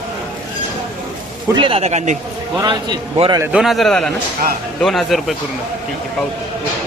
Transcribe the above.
कुठले दादा कांदे? बोराळचे. बोराळे. 2000 झाला ना? हा. 2000 रुपये पूर्ण. ठीक आहे, पाहू.